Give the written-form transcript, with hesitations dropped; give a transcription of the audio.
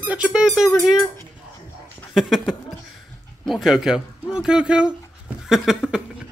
Got you both over here. Come on, Coco. Come on, Coco.